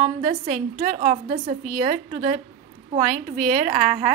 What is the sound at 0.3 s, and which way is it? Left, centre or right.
A woman's voice, right.